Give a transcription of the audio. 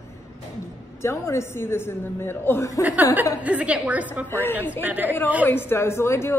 Don't want to see this in the middle. Does it get worse before it gets better? It always does. So I do a